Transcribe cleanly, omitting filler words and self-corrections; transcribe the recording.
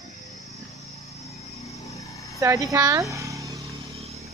สวัสดีค่ะ.